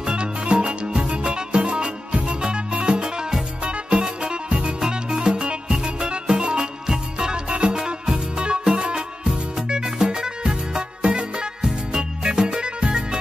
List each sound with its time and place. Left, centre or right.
0.0 s music: right